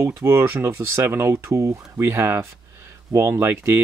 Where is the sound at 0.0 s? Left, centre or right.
Right.